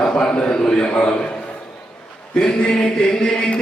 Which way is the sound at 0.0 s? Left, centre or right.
Left.